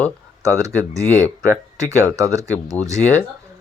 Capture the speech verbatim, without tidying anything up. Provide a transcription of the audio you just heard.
তাদেরকে দিয়ে প্র্যাকটিক্যাল তাদেরকে বুঝিয়ে।